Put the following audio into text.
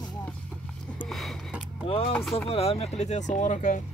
مصطفى العميق اللي تيصورك.